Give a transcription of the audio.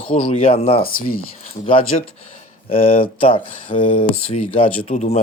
Заходжу я на свій гаджет. Так, свій гаджет. Тут у мене.